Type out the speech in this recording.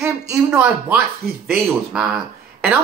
Him, even though I watched his videos, man. And I'm